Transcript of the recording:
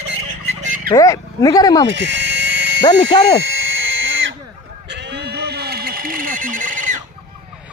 ए निकर मामी के बे निकर।